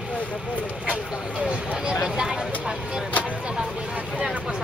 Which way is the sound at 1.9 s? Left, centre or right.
Right.